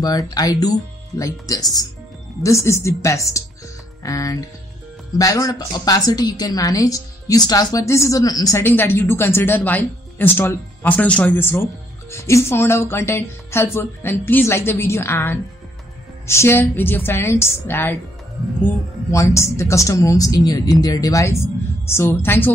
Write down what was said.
But I do like this. This is the best. And background opacity you can manage. Use taskbar. This is a setting that you do consider while after installing this ROM. If you found our content helpful, then please like the video and share with your friends that who wants the custom ROMs in their device. So thanks for